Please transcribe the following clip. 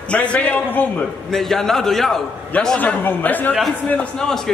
Ben je al gevonden? Nee, ja, nou door jou. Jij was al gevonden, Als je nou iets minder snel was.